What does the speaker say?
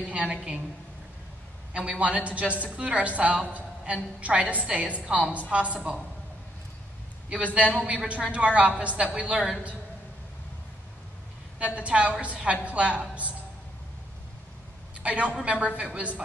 Panicking, and we wanted to just seclude ourselves and try to stay as calm as possible. It was then when we returned to our office that we learned that the towers had collapsed. I don't remember if it was